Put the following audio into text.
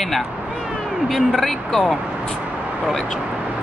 Bien rico. Provecho.